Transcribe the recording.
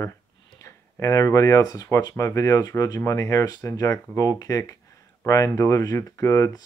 And everybody else that's watched my videos, Real G Money, Harrison, Jack Gold Kick, Brian Delivers You the Goods.